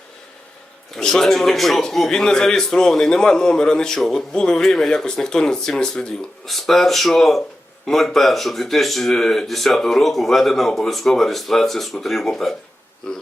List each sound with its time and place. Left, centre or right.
0.9 s a man's voice: centre